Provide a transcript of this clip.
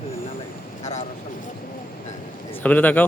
সামনে তাকাও।